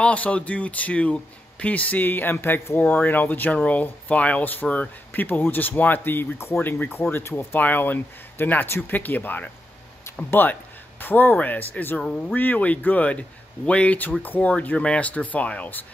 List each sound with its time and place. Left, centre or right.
0.0 s speech: centre